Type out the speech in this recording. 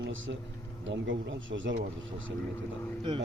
Sonrası damga vuran sözler vardı sosyal medyada. Evet.